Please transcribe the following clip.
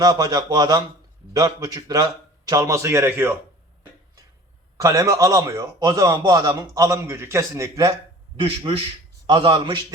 Ne yapacak bu adam? 4,5 lira çalması gerekiyor. Kalemi alamıyor. O zaman bu adamın alım gücü kesinlikle düşmüş, azalmış.